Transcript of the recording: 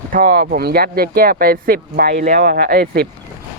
ท่อผมยัดยายแก้วไป10ใบแล้วอะครับเอ้ย10